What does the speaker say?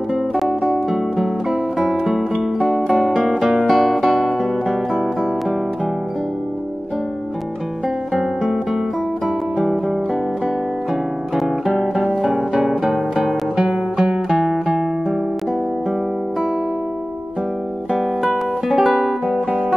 (no speech)